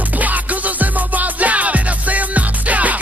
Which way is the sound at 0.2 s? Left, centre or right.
Right.